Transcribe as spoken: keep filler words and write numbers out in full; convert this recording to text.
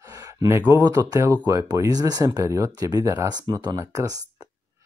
Неговото тело кое по извесен период ќе биде распнато на крст.